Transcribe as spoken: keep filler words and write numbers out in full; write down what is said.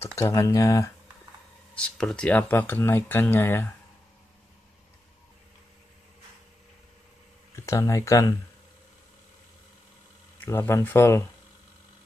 Tegangannya seperti apa kenaikannya ya. Kita naikkan delapan volt.